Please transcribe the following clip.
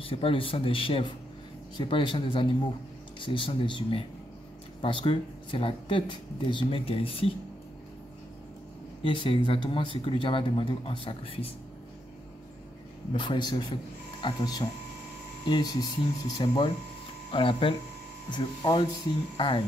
C'est pas le sang des chèvres, c'est pas le sang des animaux, c'est le sang des humains. Parce que c'est la tête des humains qui est ici. Et c'est exactement ce que le diable a demandé en sacrifice. Mes frères et sœurs, faites attention. Et ce signe, ce symbole, on l'appelle The All Seeing Eye.